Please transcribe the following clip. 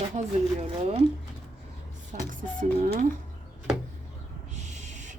Hazırlıyorum saksısını.